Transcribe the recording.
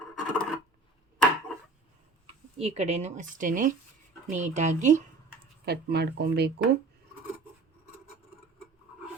ಈ ಕಡೆನೂ ಅಷ್ಟೇ ನೀಟಾಗಿ ಕಟ್ ಮಾಡ್ಕೊಬೇಕು.